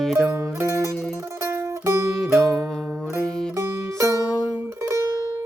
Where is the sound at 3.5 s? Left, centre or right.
Right.